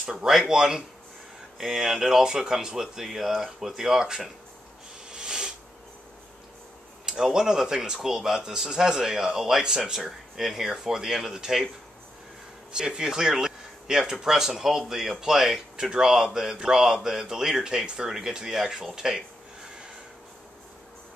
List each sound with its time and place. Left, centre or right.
0.0 s speech: centre
5.1 s a sound: right
7.1 s speech: centre
9.9 s speech: centre
12.7 s speech: centre